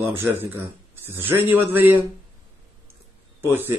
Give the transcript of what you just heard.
Жертвенника всесожжений во дворе. После